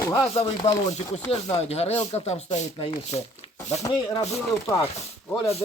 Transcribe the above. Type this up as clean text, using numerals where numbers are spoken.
Газовий балончик, усі ж знають, горелка там стоїть на і все. Так ми робили отак. Оля.